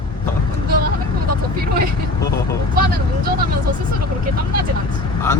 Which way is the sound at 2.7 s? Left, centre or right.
Right.